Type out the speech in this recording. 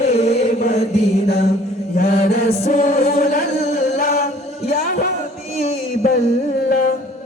Medina, ইয়া রাসূলুল্লাহ, ইয়া হাবিবাল্লাহ।